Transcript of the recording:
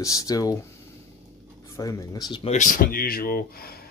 It's still foaming. This is most unusual.